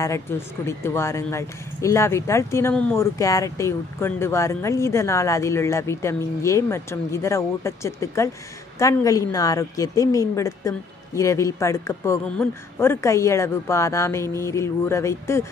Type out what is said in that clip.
Carrot juice குடித்து வாருங்கள். இல்லாவிட்டால் தினமும் ஒரு கேரட்டை உட்கொண்டு வாருங்கள். இதனால் அதிலுள்ள விட்டமின் ஏ மற்றும் இதர ஊட்டச்சத்துக்கள் கண்களின் ஆரோக்கியத்தை மேம்படுத்தும். இரவில் படுக்கப் போகும் முன் ஒரு கையளவு பாதாமை நீரில் ஊற வைத்து